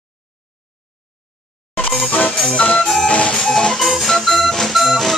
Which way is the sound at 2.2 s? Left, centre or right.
Left.